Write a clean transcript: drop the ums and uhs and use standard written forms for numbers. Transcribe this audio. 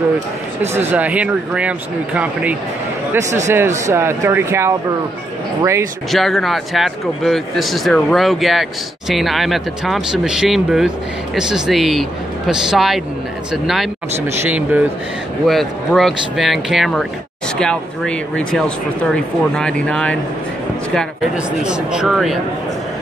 Booth. This is Henry Graham's new company. This is his 30 caliber Razor Juggernaut Tactical booth. This is their Rogue X. I'm at the Thompson Machine booth. This is the Poseidon. It's a 9 Thompson Machine booth with Brooks Van Kamerick. Scout 3. It retails for $34.99. It is the Centurion.